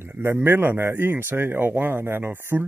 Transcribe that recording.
Lamellerne er en sag, og rørene er noget.